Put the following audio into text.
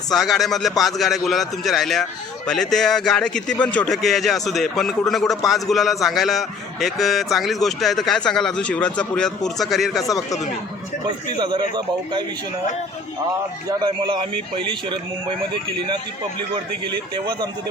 सहा गाड्यामधल्या पाच गाड्या गुलाला तुमच्या राहिल्या. भले त्या गाड्या किती पण छोट्या केयाच्या असू दे, पण कुठं ना कुठं पाच गुलाला सांगायला एक चांगलीच गोष्ट आहे. तर काय सांगाल अजून, शिवराजचा पुढचा करिअर कसा बघता तुम्ही? 35,000चा भाऊ काय विषय नाही. आज ज्या टायमाला आम्ही पहिली शर्यत मुंबईमध्ये केली ना, ती पब्लिकवरती केली, तेव्हाच आमचं ते.